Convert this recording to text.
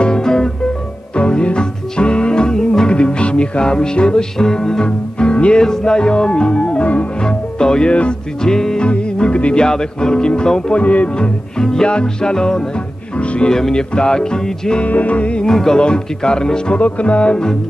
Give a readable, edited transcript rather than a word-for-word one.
To jest dzień, gdy uśmiechamy się do siebie, nieznajomi. To jest dzień, gdy białe chmurki mkną po niebie, jak szalone. Przyjemnie w taki dzień gołąbki karmić pod oknami.